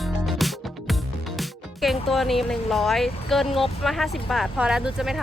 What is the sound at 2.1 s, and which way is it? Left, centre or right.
Speech, centre.